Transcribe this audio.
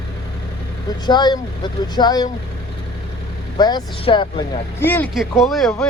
Включаємо, виключаємо без щеплення. Тільки коли ви